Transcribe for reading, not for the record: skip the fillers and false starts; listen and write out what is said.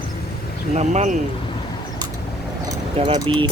น้ำมันจาระบี